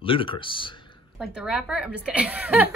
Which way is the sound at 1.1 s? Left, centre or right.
Centre.